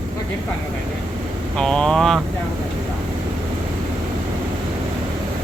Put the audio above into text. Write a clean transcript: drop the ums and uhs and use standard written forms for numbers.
ถ้าเข็มสั้นก็ใส่เนี่ย อ๋อ ยาวใส่ทีหลัง